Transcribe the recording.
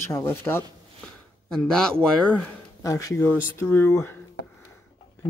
Just gonna lift up, and that wire actually goes through.